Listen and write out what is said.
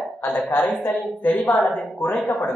அந்த கரைசலின் செறிவானது குறைக்கப்படும்.